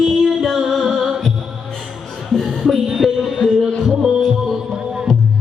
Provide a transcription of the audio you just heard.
ยดา ไม่เป็นเผือกทอง